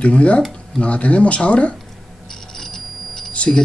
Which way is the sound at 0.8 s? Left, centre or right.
Left.